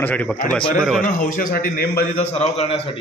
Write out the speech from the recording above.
फक्त बस, बरोबर. हौशेसाठी, नेमबाजीचा सराव करण्यासाठी.